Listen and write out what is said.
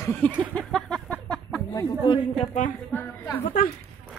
May kukunin ka pa. Butang.